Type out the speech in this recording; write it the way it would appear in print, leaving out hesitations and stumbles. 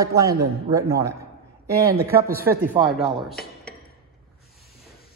Landon written on it. And the cup is $55.